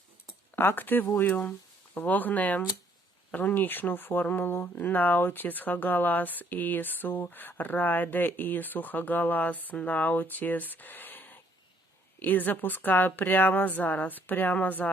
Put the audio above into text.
Активую вогнем рунічну формулу Наутіс Хагалас Ісу, Райде Ісу Хагалас Наутіс. І запускаю прямо зараз, прямо зараз.